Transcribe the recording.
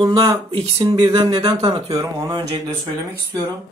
Bunlar ikisini birden neden tanıtıyorum? Onu öncelikle söylemek istiyorum.